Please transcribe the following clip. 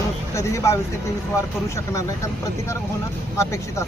माणूस कधीही 22 ते 23 वार करू शकणार नाही, कारण प्रतिकार होणं अपेक्षित असतं.